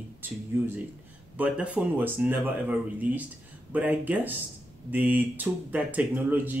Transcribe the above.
to use it. But the phone was never ever released. But I guess they took that technology.